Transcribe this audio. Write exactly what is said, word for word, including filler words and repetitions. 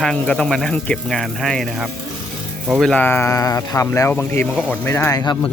ช่างก็ต้องมานั่งเก็บงานให้นะครับ เพราะเวลาทำแล้วบางทีมันก็อดไม่ได้ครับมัน